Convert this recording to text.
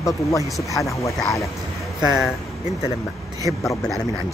الله سبحانه وتعالى. فأنت لما تحب رب العالمين عن